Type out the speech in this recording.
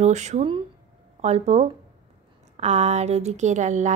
রসুন অল্প, আর এদিকে।